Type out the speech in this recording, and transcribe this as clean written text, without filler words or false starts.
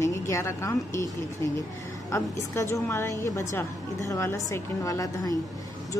लेंगे, 11 का हम 1 लिख लेंगे। अब इसका जो हमारा ये बचा इधर वाला सेकंड वाला दहाई जो।